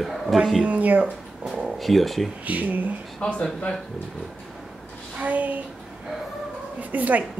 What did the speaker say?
1 year old. He or she? She. How's the appetite? It's like.